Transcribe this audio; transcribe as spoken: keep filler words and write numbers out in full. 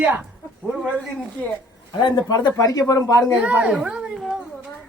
ஒரு குழந்தை நிக்க. அதான் இந்த பழத்தை பறிக்க போறோம் பாருங்க, இதை பாருங்க.